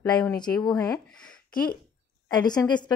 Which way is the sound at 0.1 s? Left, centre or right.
Centre.